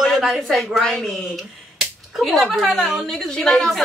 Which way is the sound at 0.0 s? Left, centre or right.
Centre.